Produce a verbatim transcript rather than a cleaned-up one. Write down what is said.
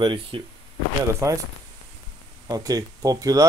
Very huge. Yeah, that's nice. Okay, popular.